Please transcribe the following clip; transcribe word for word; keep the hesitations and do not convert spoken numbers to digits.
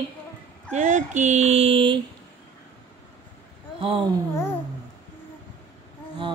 Chucky. Hum.